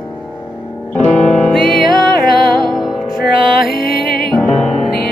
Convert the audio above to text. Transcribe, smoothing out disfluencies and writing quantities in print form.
We are all drawing.